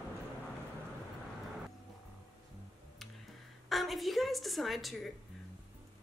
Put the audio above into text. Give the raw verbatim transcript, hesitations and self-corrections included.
Um, if you guys decide to